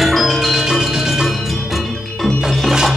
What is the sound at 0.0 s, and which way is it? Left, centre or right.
Music, centre.